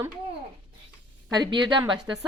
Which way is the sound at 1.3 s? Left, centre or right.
Centre.